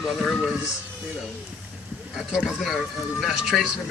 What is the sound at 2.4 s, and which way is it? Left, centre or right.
Speech, centre.